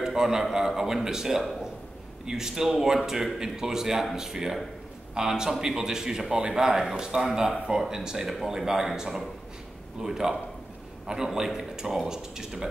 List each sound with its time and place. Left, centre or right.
0.0 s speech: centre